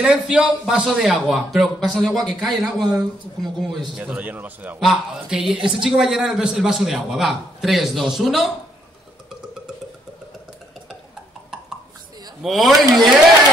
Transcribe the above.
Silencio, vaso de agua. Pero vaso de agua que cae el agua. ¿Cómo es esto? Ya te lo lleno el vaso de agua. Va, que ese chico va a llenar el vaso de agua. Va, 3, 2, 1. Muy bien.